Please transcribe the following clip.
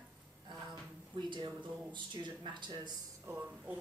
We deal with all student matters, all